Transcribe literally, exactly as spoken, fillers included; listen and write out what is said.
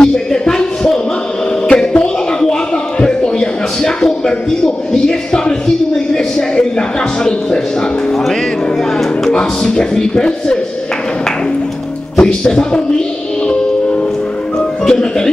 Dice, de tal forma que toda la guarda pretoriana se ha convertido y establecido una iglesia en la casa del César. Amén. Así que, filipenses, tristeza por mí, que me tenéis.